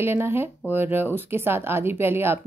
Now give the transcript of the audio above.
लेना है और उसके साथ आधी प्याली आप।